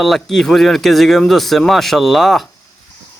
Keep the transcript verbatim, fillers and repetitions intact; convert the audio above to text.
আল্লাহ, কি পরিমাণ কেজি গম ধরছে, মাশাল্লাহ।